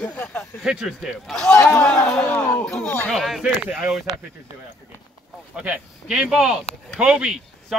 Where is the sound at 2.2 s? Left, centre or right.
Left.